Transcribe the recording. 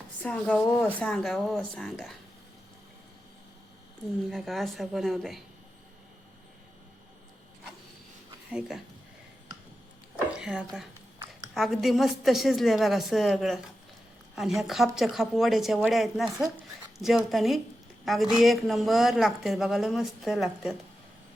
सांगा हो, सांगा हो, सांगा. बघा असं बनवलंय आहे का? ह्या का अगदी मस्त शिजले बघा सगळं. आणि ह्या खापच्या खाप वड्याच्या वड्या आहेत ना, असं जेवताना अगदी एक नंबर लागतात बघा, लय मस्त लागतात.